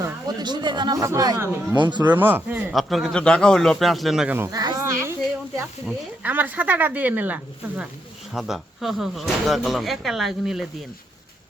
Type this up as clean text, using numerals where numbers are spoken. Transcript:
মনসুরের মা, আপনার কাছে ডাকা হইলো, আপনি আসলেন না কেন? আমার সাদাটা দিয়ে নিলা। সাদা সাদা কালার। একা লাগ নিলে দিন।